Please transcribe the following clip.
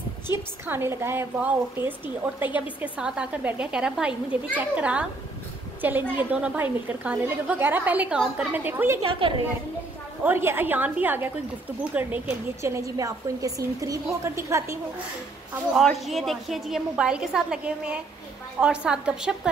Chips खाने लगा है, वाह टेस्टी। और तैयब इसके साथ आकर बैठ गया, कह रहा भाई मुझे भी चेक करा। चलें जी, ये दोनों भाई मिलकर खाने लगे। वो कह रहा पहले काम कर, मैं देखो ये क्या कर रहे हैं। और ये अयान भी आ गया कोई गुफ्तगू करने के लिए। चलें जी, मैं आपको इनके सीन करीब होकर दिखाती हूँ। और ये देखिए जी, ये मोबाइल के साथ लगे हुए हैं और साथ गपशप कर।